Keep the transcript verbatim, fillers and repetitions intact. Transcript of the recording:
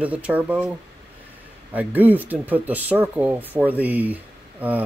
Of the turbo. I goofed and put the circle for the uh,